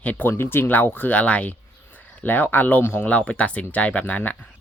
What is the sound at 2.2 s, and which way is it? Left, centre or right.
Speech, left.